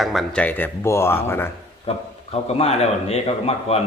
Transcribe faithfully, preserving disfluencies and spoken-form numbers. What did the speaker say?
มั่นใจแต่บ่พะนะ กับเขาก็มาแล้วนี่เขาก็มาก่อน